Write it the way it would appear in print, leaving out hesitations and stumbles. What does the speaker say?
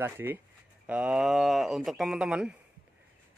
Tadi untuk teman-teman.